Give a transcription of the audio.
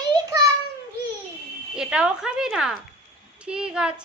এটাও খাবি না? ঠিক আছে।